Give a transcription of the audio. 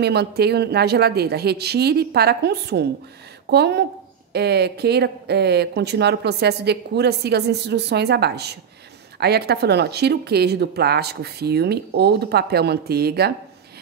Mantenha na geladeira. Retire para consumo. Como queira continuar o processo de cura, siga as instruções abaixo. Aí aqui tá falando, ó, tira o queijo do plástico filme ou do papel manteiga.